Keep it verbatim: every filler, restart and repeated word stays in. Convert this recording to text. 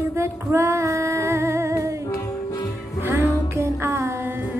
That cry? How can I?